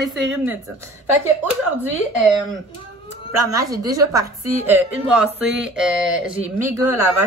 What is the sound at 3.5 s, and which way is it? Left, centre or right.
A woman's voice, centre.